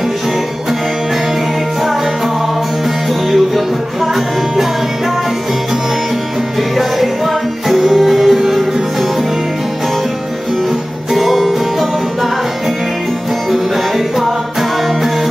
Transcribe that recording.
ชีวิตไม่มีทางออกต้องอยู่กับปัญหาที่แก้ไม่ได้สักทีไม่อยากให้วันคืนที่ จบลงแบบนี้เพื่อไม่ให้ความรักนั้น